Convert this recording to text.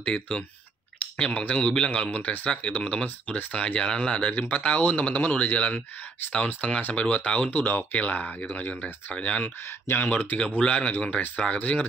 Itu. Ya makanya gue bilang kalau mau restruct ya teman-teman udah setengah jalan lah. Dari 4 tahun teman-teman udah jalan setahun setengah sampai 2 tahun tuh udah oke lah gitu ngajuin restruct. Jangan jangan baru 3 bulan ngajuin restruct, itu sih.